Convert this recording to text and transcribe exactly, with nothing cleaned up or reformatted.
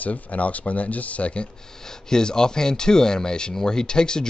And I'll explain that in just a second. His offhand two animation, where he takes a